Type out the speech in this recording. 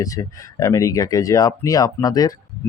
আমেরিকাকে যে আপনি আপনাদের।